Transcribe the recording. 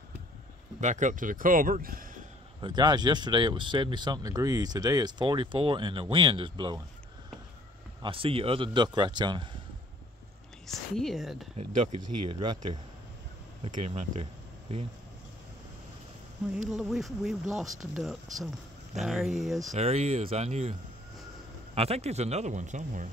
Back up to the culvert. But guys, yesterday it was 70-something degrees. Today it's 44 and the wind is blowing. I see your other duck right yonder. His head. That duck is head right there. Look at him right there. See him? We've lost a duck, so there he is. There he is. I knew. I think there's another one somewhere.